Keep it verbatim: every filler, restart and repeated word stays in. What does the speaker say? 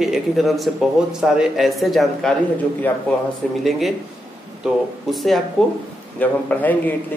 एकीकरण से बहुत सारे ऐसे जानकारी है जो कि आपको वहां से मिलेंगे। तो उससे आपको जब हम पढ़ाएंगे इटली।